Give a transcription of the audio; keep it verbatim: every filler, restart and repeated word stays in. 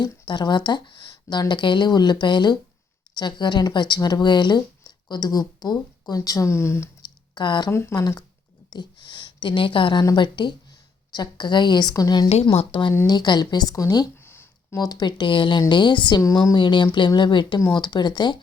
తర్వాత దొండకాయలు, ఉల్లిపాయలు, చక్కగా రెండు పచ్చిమిరపకాయలు, కొద్దిగా ఉప్పు, కొంచెం కారం, మనకు తినే కారాన్ని బట్టి చక్కగా వేసుకునండి. మొత్తం అన్నీ కలిపేసుకుని మూత పెట్టేయాలండి. సిమ్ మీడియం ఫ్లేమ్లో పెట్టి మూత పెడితే.